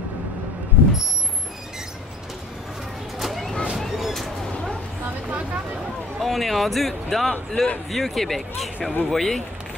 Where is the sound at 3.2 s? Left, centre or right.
Centre.